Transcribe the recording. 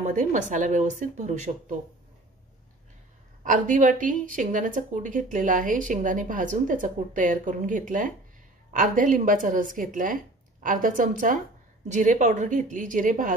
मध्ये मसाला व्यवस्थित भरू शकतो. अर्धी वाटी शेंगदाण्याचा कूट घेतलेला आहे. शेंगदाणे भाजून त्याचा कूट तयार करून घेतला आहे. अर्ध्या लिंबाचा रस घेतला आहे. अर्धा चमचा जिरे पावडर घेतली. जिरे.